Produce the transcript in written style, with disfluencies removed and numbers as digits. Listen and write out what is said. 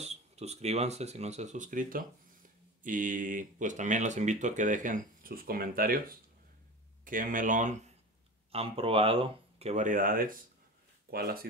Suscríbanse si no se han suscrito. Y pues también los invito a que dejen sus comentarios. ¿Qué melón han probado? ¿Qué variedades? ¿Cuál ha sido?